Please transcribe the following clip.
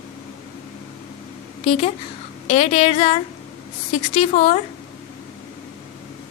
ठीक है, 8 8 are 64।